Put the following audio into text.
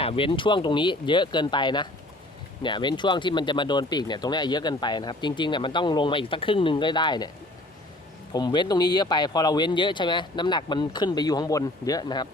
เว้นช่วงตรงนี้เยอะเกินไปนะ เนี่ยเว้นช่วงที่มันจะมาโดนปีกเนี่ยตรงนี้เยอะเกินไปนะครับ จริงๆเนี่ยมันต้องลงมาอีกสักครึ่งหนึ่งก็ได้เนี่ย ผมเว้นตรงนี้เยอะไป พอเราเว้นเยอะใช่ไหมน้ำหนักมันขึ้นไปอยู่ข้างบนเยอะนะครับ